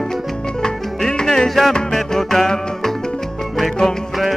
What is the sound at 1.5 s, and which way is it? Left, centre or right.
Music, centre.